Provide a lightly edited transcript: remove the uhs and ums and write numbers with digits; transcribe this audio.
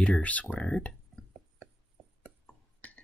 Squared.